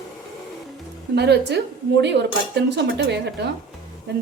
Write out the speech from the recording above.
இந்த மாதிரி வச்சு மூடி ஒரு 10 நிமிஷம் மட்டும் வேகட்டும்.